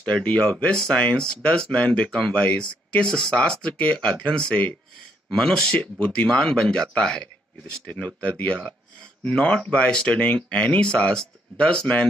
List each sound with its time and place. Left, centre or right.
0.0 s speech: centre
5.8 s speech: centre
6.2 s speech: centre
7.8 s speech: left